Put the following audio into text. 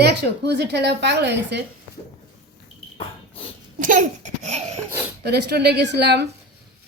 দেখছো খুঁজে ঠেলে পাগল হয়ে গেছে। তো রেস্টুরেন্টে গেছিলাম।